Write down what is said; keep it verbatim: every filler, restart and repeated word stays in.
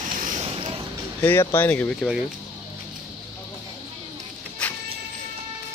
সেই ইয়াত পায় নেকি কিবা কিবি?